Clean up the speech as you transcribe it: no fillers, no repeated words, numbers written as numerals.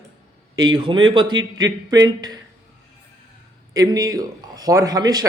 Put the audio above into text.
এই homeopathy treatment এমনি হর হামেশা।